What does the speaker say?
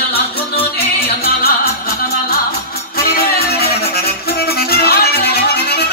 La.